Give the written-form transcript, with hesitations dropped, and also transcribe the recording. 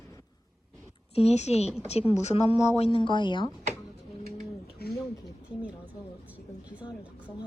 진희 씨, 지금 무슨 업무 하고 있는 거예요? 아, 저는 경영기획팀이라서 지금 기사를 작성하고.